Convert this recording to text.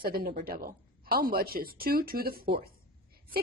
Said the number devil. How much is 2 to the fourth?